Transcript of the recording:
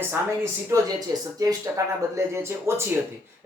સામેની સીટો જે છે 27%ના બદલે જે છે ઓછી હતી.